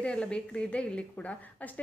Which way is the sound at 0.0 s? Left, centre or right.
Centre.